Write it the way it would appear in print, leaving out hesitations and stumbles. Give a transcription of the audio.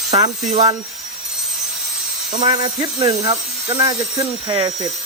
3-4 วัน ประมาณอาทิตย์หนึ่งครับ ก็น่าจะขึ้นแพเสร็จ